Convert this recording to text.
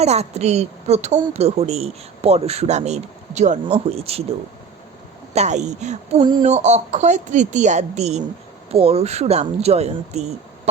রাত্রির প্রথম প্রহরে পরশুরামের জন্ম হয়েছিল। তাই পুণ্য অক্ষয় তৃতীয়ার দিন পরশুরাম জয়ন্তী।